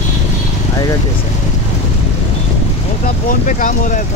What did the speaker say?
आएगा कैसे? वो सब फोन पे काम हो रहा है.